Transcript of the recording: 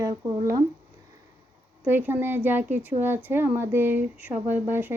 করলাম। তো এখানে যা কিছু আছে আমাদের সবার বাসায়।